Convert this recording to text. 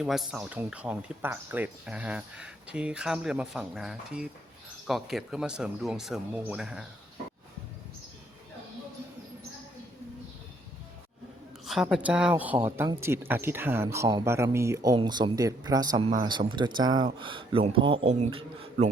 วัดเสาธงทองที่ปากเกร็ดนะฮะที่ข้ามเรือมาฝั่งนะที่เกาะเกร็ดเพื่อมาเสริมดวงเสริมมูนะฮะ ข้าพเจ้าขอตั้งจิตอธิษฐานขอบารมีองค์สมเด็จพระสัมมาสัมพุทธเจ้า หลวงพ่อองค์หลวง